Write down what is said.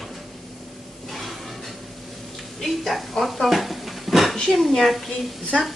I tak oto ziemniaki.